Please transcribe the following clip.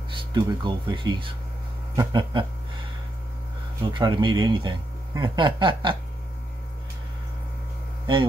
Stupid goldfishies. They'll try to mate anything. Anyway.